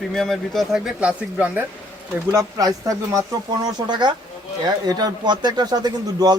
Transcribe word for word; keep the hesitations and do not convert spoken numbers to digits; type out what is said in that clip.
প্রিমিয়ামের ভিতরে থাকবে, ক্লাসিক ব্র্যান্ডের। এগুলা প্রাইস থাকবে মাত্র পনেরোশো টাকা। এ- এটার প্রত্যেকটার সাথে কিন্তু ডল।